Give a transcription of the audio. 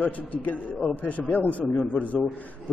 Die Europäische Währungsunion wurde so